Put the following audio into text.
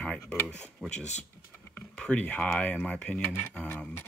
Height booth, which is pretty high in my opinion.